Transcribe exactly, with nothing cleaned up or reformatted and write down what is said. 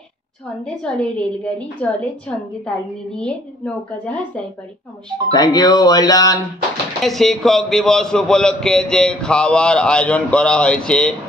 ছন্দে চলে রেলগাড়ি, জলের ছন্দে তাল মিলিয়ে নৌকা জাহাজ যায় পারি। নমস্কার। Thank you, well done. শিক্ষক দিবস উপলক্ষে যে খাবার আয়োজন করা হয়েছে।